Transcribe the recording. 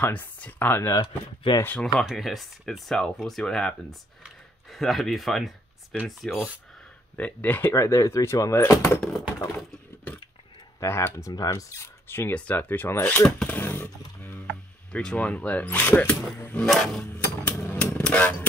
On Vanishing Longinus itself. We'll see what happens. That'd be fun. Spin steel. Right there. 3, 2, 1, let it. Oh. That happens sometimes. String gets stuck. 3, 2, 1, let it rip. 3, 2, 1, let it rip.